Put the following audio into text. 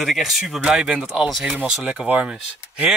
Dat ik echt super blij ben dat alles helemaal zo lekker warm is.